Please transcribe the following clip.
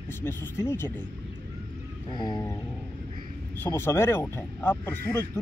इसमें सुस्ती नहीं चलेगी। तो सुबह सवेरे उठें, आप पर सूरज।